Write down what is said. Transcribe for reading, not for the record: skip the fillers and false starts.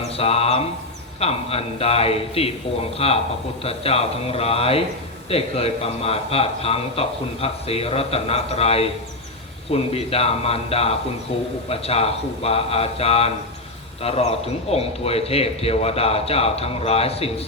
สาม กรรมอันใดที่ปวงข้าพระพุทธเจ้าทั้งหลาย ได้เคยประมาทพลาดพลั้งต่อคุณพระศรีรัตนตรัย คุณบิดามารดา คุณครูอุปัชฌาย์ ครูบาอาจารย์ ตลอดถึงองค์ทวยเทพเทวดาเจ้าทั้งหลาย สิ่ง